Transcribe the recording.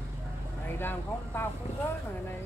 Mày đang có tao không có này này.